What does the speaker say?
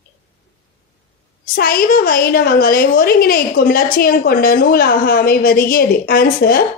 சைவ வைணவங்களை ஒருங்கிணைக்கும் லட்சியம் கொண்ட நூலாக அமைவது எது? ஆன்சர்.